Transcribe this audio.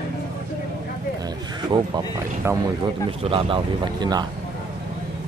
É show, papai. Tamo junto, misturado ao vivo aqui na.